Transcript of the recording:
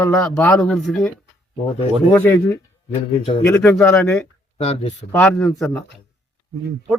వల్ల బాలు గుర్తుకి ఓటేసి గెలిపించాలని ప్రార్థిస్తున్నా.